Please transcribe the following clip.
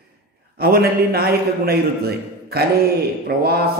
ಅವನಲ್ಲಿ ನಾಯಕ ಗುಣ ಇರುತ್ತದೆ. ಕಲೆ, ಪ್ರವಾಸ.